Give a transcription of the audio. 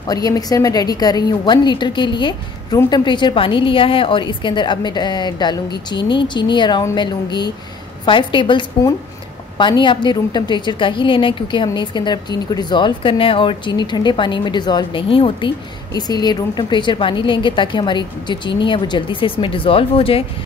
और ये मिक्सर मैं रेडी कर रही हूँ 1 लीटर के लिए। रूम टेम्परेचर पानी लिया है और इसके अंदर अब मैं डालूँगी चीनी। चीनी अराउंड मैं लूँगी 5 टेबल स्पून। पानी आपने रूम टेम्परेचर का ही लेना है क्योंकि हमने इसके अंदर अब चीनी को डिज़ोल्व करना है और चीनी ठंडे पानी में डिज़ोल्व नहीं होती, इसीलिए रूम टेम्परेचर पानी लेंगे ताकि हमारी जो चीनी है वो जल्दी से इसमें डिज़ोल्व हो जाए।